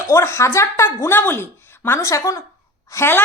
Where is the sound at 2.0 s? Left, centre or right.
Left.